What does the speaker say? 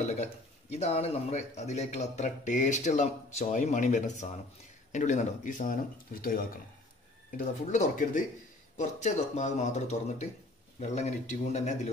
ഇതാണ് നമ്മുടെ അതിലേക്കുള്ള അത്ര ടേസ്റ്റുള്ള ചോയും മണിയും വരുന്ന സാധനം. അതിന്റെ ഉള്ളിൽ നിന്നുണ്ടോ ഈ സാധനം എടുത്ത് ഒഴിവാക്കണം. എന്നിട്ട് ഫുള്ള് തുറക്കരുത്, കുറച്ച് ഭാഗം മാത്രം തുറന്നിട്ട് വെള്ളം ഇങ്ങനെ ഇറ്റിക്കൊണ്ട് തന്നെ ഇതിൽ.